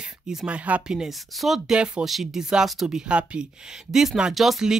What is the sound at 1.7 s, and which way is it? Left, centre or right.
Speech, centre.